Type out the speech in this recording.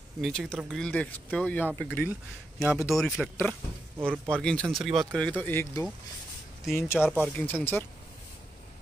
नीचे की तरफ ग्रिल देख सकते हो, यहाँ पे ग्रिल, यहाँ पे दो रिफ्लेक्टर। और पार्किंग सेंसर की बात करेंगे तो 1 2 3 4 पार्किंग सेंसर।